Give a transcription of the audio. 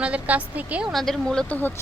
ওনাদের কাছ থেকে। ওনাদের মূলত হচ্ছে।